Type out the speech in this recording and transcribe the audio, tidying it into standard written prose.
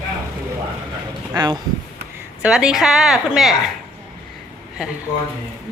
เอา สวัสดีค่ะ คุณแม่ ก้อนนี้